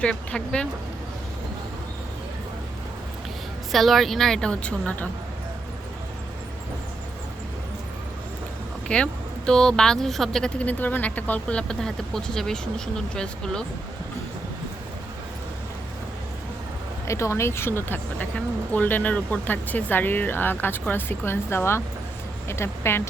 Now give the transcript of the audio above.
Strap থাকবে, salwar inner, এটা হচ্ছে ওড়নাটা। ওকে, তো বাংলাদেশের সব জায়গা থেকে নিতে পারবেন, একটা কল করলে আপনাদের হাতে পৌঁছে যাবে এই সুন্দর সুন্দর ড্রেসগুলো। এটা অনেক সুন্দর থাকবে, দেখেন গোল্ডেনের উপর থাকছে জারির কাজ করা সিকোয়েন্স দেওয়া। এটা প্যান্ট।